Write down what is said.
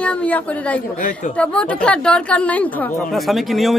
আমি ইয়া করে রাখবো, তবুও তো আর দরকার নাই। আপনার স্বামী কি নিয়মিত?